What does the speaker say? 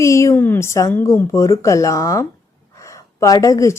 சிப்பியும் சங்கும் பொறுக்கலாம், படகு.